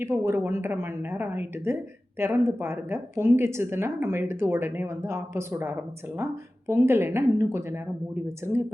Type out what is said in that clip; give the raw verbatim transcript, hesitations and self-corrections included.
இப்போ ஒரு ஒன்றரை மணி நேரம் ஆயிட்டுது. திறந்து பாருங்கள். பொங்கிச்சதுன்னா நம்ம எடுத்து உடனே வந்து ஆப்பம் சுட ஆரம்பிச்சிடலாம். பொங்கலைன்னா இன்னும் கொஞ்சம் நேரம் மூடி வச்சுருங்க. இப்போ.